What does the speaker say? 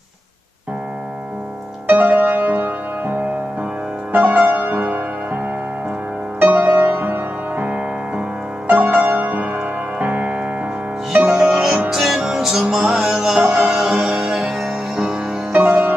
You looked into my life.